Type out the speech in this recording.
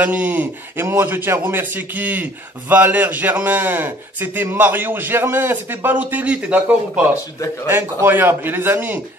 Amis. Et moi, je tiens à remercier qui? Valère Germain. C'était Mario Germain. C'était Balotelli. T'es d'accord ou pas? Je suis d'accord. Incroyable. Et les amis,